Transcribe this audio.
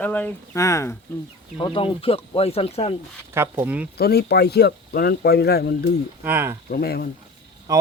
อะไร เขาต้องเชือกปล่อยสั้น ครับผม ๆตัวนี้ปล่อยเชือกตัวนั้นปล่อยไม่ได้มันดื้อ ตัวแม่มัน